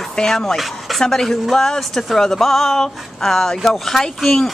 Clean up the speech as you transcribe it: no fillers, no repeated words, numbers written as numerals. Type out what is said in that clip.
Family. Somebody who loves to throw the ball, go hiking.